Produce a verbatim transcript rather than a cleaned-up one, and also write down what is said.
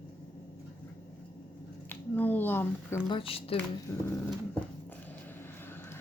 Ну, уламки, бачите, е,